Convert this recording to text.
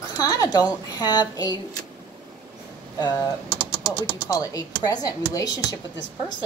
Kind of don't have a, what would you call it, a present relationship with this person.